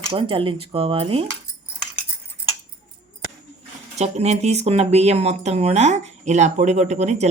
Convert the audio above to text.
జల్లించుకోవాలి. నేను తీసుకున్న బియ్యం మొత్తం కూడా ఇలా పొడి కొట్టుకొని.